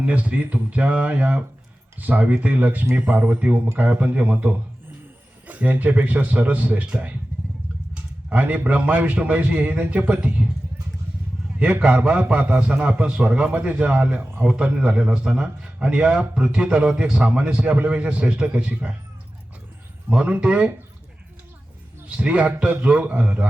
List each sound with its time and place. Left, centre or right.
0.0 s a man's voice: centre
8.3 s a man's voice: centre
11.6 s a man's voice: centre
20.1 s a man's voice: centre
22.1 s a man's voice: centre